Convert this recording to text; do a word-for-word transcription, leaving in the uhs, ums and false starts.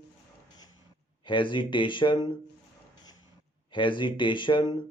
Hesitation, hesitation.